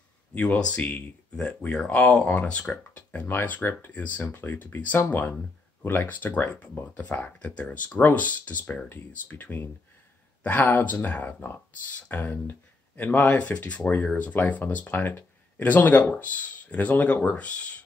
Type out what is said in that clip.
You will see that we are all on a script, and my script is simply to be someone who likes to gripe about the fact that there is gross disparities between the haves and the have-nots. And in my 54 years of life on this planet, it has only got worse. It has only got worse.